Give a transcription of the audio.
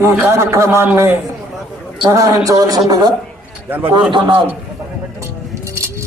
ఈ కార్యక్రమాన్ని నిర్వహించవలసిందిగా కోరుతున్నాం.